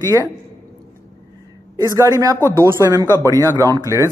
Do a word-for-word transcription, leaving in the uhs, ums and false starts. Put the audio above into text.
है। इस गाड़ी में आपको दो सौ एम एम का बढ़िया ग्राउंड क्लियरेंस।